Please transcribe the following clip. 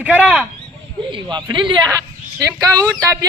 ખરા. ઈ વાપરી લ્યા, એમ કહું તબિયત.